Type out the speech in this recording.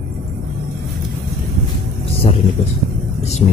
Besar ini bos. Bismillah.